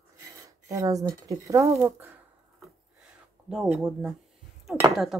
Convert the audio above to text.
Для разных приправок. Куда угодно. Ну, куда там.